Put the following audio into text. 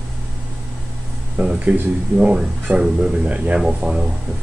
Casey, you might want to try removing that YAML file if